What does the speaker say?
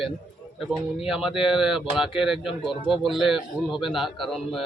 এবং উনি আমাদের বরাকের একজন গর্ব বললে ভুল হবে না, কারণ।